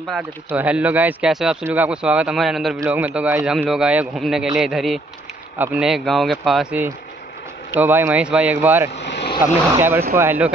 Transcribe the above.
तो hello guys, कैसे हो आप सब लोग? आपको स्वागत है हमारे अनदर ब्लॉग में। तो गाइस हम लोग आए घूमने के लिए इधर ही अपने गांव के पास ही। तो भाई महेश भाई एक बार अपने सब्सक्राइबर्स को हेलो।